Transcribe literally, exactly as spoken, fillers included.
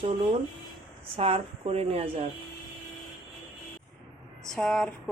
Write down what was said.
চলুন সার্ভ করে নেওয়া যাক। সার্ভ।